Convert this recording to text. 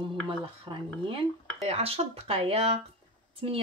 هما الاخرانيين. 10 دقائق، 8.